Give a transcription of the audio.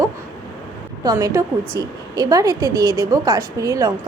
Tomato কুচি। এবার এতে দিয়ে দেবো কাশ্মীরি লঙ্কা।